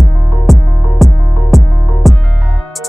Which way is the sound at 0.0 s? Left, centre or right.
Centre.